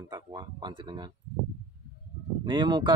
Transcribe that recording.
Takwa panjenengan. Ini muka.